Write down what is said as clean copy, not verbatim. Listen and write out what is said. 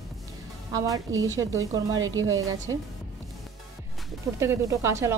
আমার ইলিশের দই কোরমা রেডি হয়ে গেছে। উপর থেকে দুটো কাঁচা।